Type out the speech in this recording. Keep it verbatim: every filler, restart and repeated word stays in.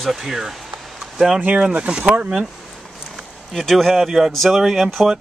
Up here. Down here in the compartment, you do have your auxiliary input.